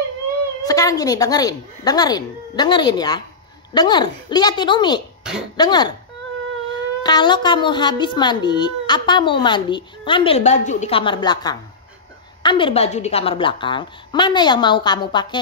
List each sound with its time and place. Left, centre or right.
0.7 s a woman's voice: centre